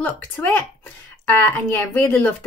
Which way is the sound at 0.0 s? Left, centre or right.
Centre.